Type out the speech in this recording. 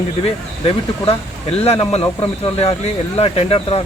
ಬಂದಿದ್ದೀವಿ. ದಯವಿಟ್ಟು ಕೂಡ ಎಲ್ಲ ನಮ್ಮ ನೌಕರ ಮಿತ್ರರಲ್ಲಿ ಆಗಲಿ, ಎಲ್ಲ ಟೆಂಡರ್.